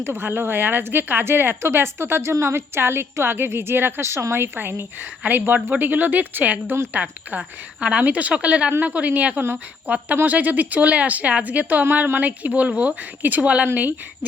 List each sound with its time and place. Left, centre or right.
0.0 s a woman's voice: right